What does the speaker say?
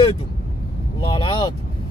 بلادهم، والله العظيم.